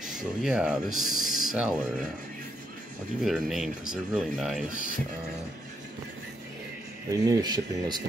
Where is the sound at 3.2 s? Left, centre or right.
Centre.